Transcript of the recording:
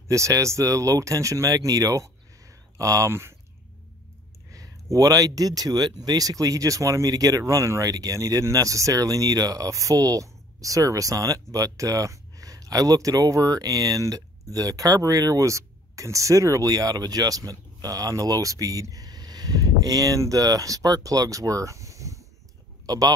This has the low tension magneto. What I did to it, basically he just wanted me to get it running right again. He didn't necessarily need a full service on it, but I looked it over and the carburetor was considerably out of adjustment on the low speed, and the spark plugs were about